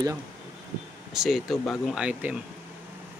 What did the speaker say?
Lang. Kasi ito bagong item.